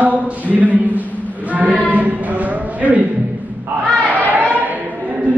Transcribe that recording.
Good evening. Hi. Eric. Hi, Eric. And